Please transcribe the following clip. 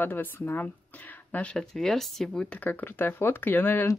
Накладываться на наше отверстие. Будет такая крутая фотка. Я, наверное,